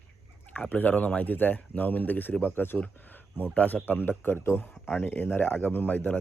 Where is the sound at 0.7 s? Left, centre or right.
Left.